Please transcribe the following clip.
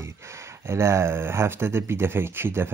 Elə həftədə bir dəfə, iki dəfə.